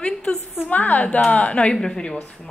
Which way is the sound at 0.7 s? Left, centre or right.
Left.